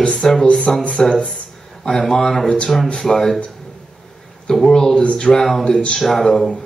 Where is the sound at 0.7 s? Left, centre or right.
Centre.